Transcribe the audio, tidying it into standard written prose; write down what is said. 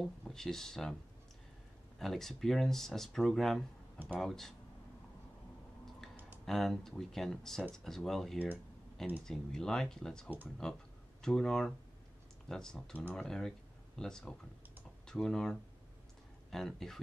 Which is LXAppearance as program, about, and we can set as well here anything we like. Let's open up Thunar. That's not Thunar, Eric. Let's open up Thunar, and if we